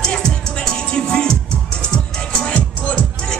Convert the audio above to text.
Gas tank on the ATV. It's funny that crank, but really.